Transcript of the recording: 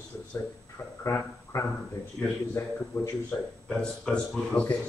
Say crime prevention. Yes. Is that what you're saying? That's what the Okay.